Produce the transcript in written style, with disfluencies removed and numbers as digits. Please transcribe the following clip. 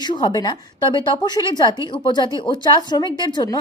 Issue হবে না, তবে তপশিলি জাতি, উপজাতি ও চা শ্রমিকদের জন্য।